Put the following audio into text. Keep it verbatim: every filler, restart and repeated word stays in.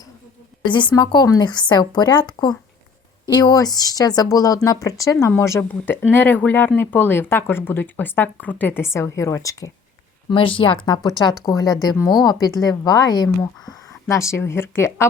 Зі смаком в них все в порядку. І ось ще забула, одна причина може бути нерегулярний полив. Також будуть ось так крутитися огірочки. Ми ж як на початку глядимо, підливаємо наші огірки, а